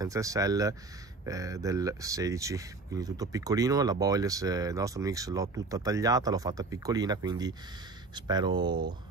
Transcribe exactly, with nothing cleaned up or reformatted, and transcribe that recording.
Senza S L eh, del sedici, quindi tutto piccolino. La boilies eh, nostro mix l'ho tutta tagliata, l'ho fatta piccolina, quindi spero.